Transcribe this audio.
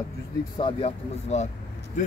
Güclü iqtisadiyyatımız var.